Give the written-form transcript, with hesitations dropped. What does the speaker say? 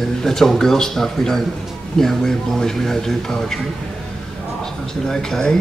That's all girl stuff. We don't, you know, we're boys, we don't do poetry. So I said, okay.